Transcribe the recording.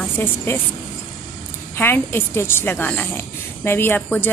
से इस पर हैंड स्टिच लगाना है। मैं भी आपको।